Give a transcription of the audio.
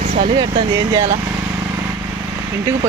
చలి పెడుతుంది, ఏం చేయాలా? ఇంటికి.